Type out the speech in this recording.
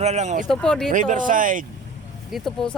Lang, oh. Ito po dito. Riverside. Dito po sa